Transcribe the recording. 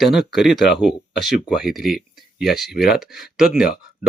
करीत राहू, अशी ग्वाही दिली. या शिबिरात तज्ज्ञ.